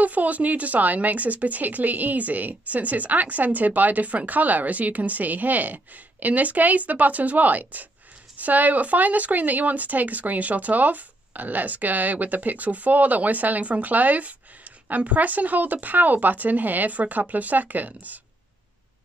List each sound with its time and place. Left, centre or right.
0.0 s speech: right